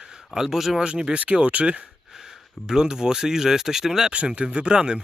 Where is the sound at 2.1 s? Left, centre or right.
Centre.